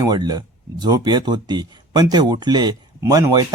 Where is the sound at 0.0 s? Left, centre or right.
Centre.